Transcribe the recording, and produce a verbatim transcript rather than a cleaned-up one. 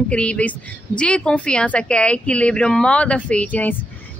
Incríveis, de confiança, que é Equilíbrio Moda Fitness.